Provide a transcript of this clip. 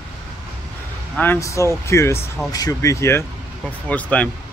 I'm so curious how should be here for first time.